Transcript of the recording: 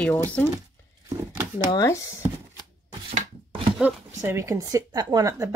Awesome. Nice. Oh, so we can sit that one at the